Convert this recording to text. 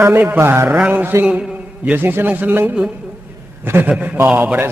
Barang sing ya sing seneng-seneng ku. Oh,